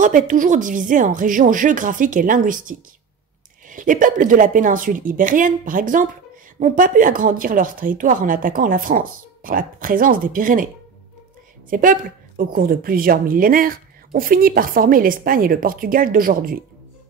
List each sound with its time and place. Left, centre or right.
0.0 s speech: right
11.7 s speech: right